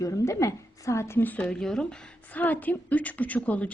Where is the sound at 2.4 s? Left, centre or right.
Left.